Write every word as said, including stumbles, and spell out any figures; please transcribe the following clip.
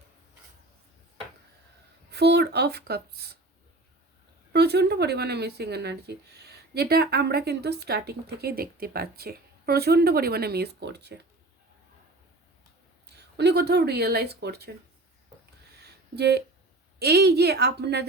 Four of cups, প্রচণ্ড পরিমাণে missing energy, যেটা আমরা কিন্তু স্টার্টিং থেকেই দেখতে পাচ্ছি। প্রচণ্ড পরিমাণে মিস করছে। উনি কোথাও রিয়েলাইজ করছেন যে এই যে আপনাদের।